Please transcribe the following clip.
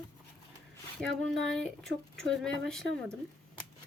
Ya bunu da hani çok çözmeye başlamadım.